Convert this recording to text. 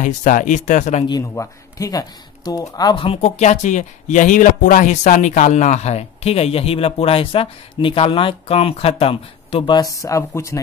हिस्सा इस तरह से रंगीन हुआ, ठीक है। तो अब हमको क्या चाहिए, यही वाला पूरा हिस्सा निकालना है, ठीक है, यही वाला पूरा हिस्सा निकालना है, काम खत्म। तो बस अब कुछ नहीं।